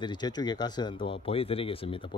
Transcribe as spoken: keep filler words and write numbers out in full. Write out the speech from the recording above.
저쪽에 가서 또 보여드리겠습니다.